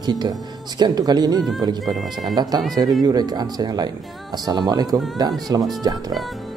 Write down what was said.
Kita. Sekian untuk kali ini, jumpa lagi pada masa akan datang. Saya review rekaan saya yang lain. Assalamualaikum dan selamat sejahtera.